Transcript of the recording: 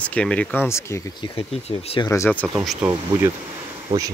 Американские, какие хотите, все грозятся о том, что будет очень.